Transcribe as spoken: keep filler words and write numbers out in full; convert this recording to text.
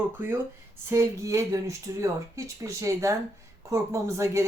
Korkuyu sevgiye dönüştürüyor. Hiçbir şeyden korkmamıza gerek.